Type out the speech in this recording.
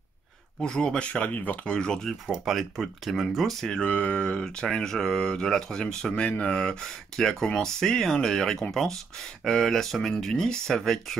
Bonjour, je suis ravi de vous retrouver aujourd'hui pour parler de Pokémon Go. C'est le challenge de la troisième semaine qui a commencé, hein, les récompenses. La semaine du Nice avec